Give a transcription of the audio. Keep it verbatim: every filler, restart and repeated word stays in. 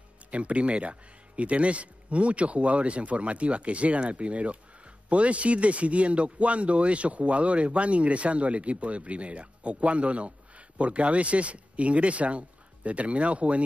en primera y tenés muchos jugadores en formativas que llegan al primero, podés ir decidiendo cuándo esos jugadores van ingresando al equipo de primera o cuándo no, porque a veces ingresan determinados juveniles.